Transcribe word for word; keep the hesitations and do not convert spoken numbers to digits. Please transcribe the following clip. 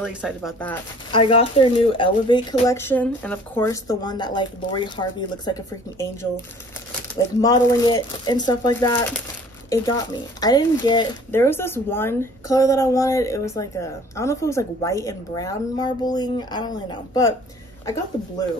Really excited about that. I got their new Elevate collection, and of course the one that like Lori Harvey looks like a freaking angel, like modeling it and stuff like that. It got me. I didn't get, there was this one color that I wanted. It was like a, I don't know if it was like white and brown marbling. I don't really know, but I got the blue.